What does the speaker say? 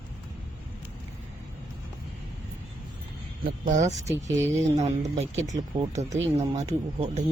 இந்த பிளாஸ்டிக்கு நான் வந்து பக்கெட்டில் போட்டது இந்த மாதிரி.